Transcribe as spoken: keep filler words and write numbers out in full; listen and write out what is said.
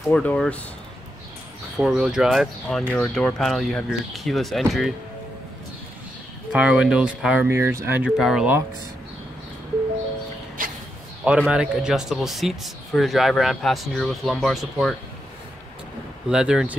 Four doors, four-wheel drive. On your door panel, you have your keyless entry, power windows, power mirrors, and your power locks. Automatic adjustable seats for your driver and passenger with lumbar support. Leather interior.